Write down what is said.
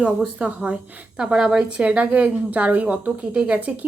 অবস্থা হয়। তারপর আবার ওই ছেলেটাকে যার ওই অত কেটে গেছে, কি।